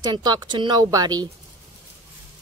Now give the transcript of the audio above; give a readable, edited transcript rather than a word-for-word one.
And talk to nobody.